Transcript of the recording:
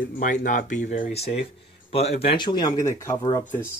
It might not be very safe, but eventually I'm going to cover up this.